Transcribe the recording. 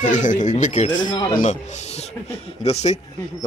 Wickets. No. Just see.